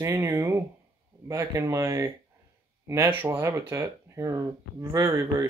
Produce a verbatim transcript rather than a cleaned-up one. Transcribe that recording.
Seeing you back in my natural habitat here very, very